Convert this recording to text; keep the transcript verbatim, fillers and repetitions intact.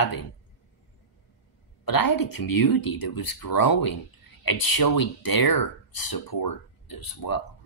But I had a community that was growing and showing their support as well.